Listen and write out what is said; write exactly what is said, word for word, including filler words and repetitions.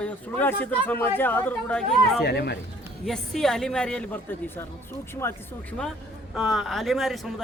ಸುಡುಗಾಡು ಸಿದ್ಧರ ಸಮಾಜ ಆದರೂ ಕೂಡ ನಾವು ಎಸ್ ಸಿ ಅಲೆಮಾರಿಯಲ್ಲಿ ಬರ್ತಿದ್ದೀವಿ ಸರ್. ಸೂಕ್ಷ್ಮ, ಅತಿ ಸೂಕ್ಷ್ಮ ಆ, ಅಲೆಮಾರಿ ಸಮುದಾಯ.